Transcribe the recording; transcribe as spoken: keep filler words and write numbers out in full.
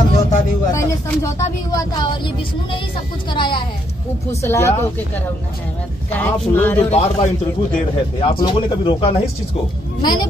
समझौता भी हुआ था। पहले समझौता भी हुआ था और ये विष्णु ने ही सब कुछ कराया है। वो फुसला के ओके करौना है। आप लोग जो बार बार इंटरव्यू दे रहे थे, आप लोगों ने कभी रोका नहीं इस चीज को? मैंने।